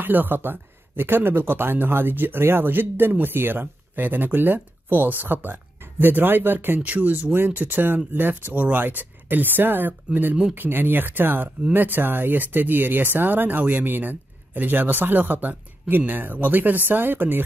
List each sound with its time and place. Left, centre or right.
0.0 s speech: right